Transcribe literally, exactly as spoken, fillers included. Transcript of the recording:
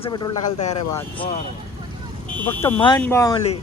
Petrol टाकायला तयार आहे बा. तू फक्त म्हण बा मले.